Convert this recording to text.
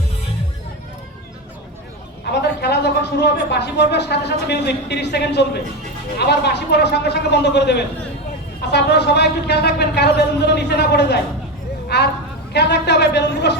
আমাদের খেলা যখন শুরু হবে, বাঁশি পড়বে, সাথে সাথে মিউজিক 30 সেকেন্ড চলবে। আবার বাঁশি পড়ার সঙ্গে সঙ্গে বন্ধ করে দেবেন। আচ্ছা, আপনারা সবাই একটু খেয়াল রাখবেন কারো বেলুন যেন নিচে না পড়ে যায়। আর খেয়াল রাখতে হবে বেলুনগুলো।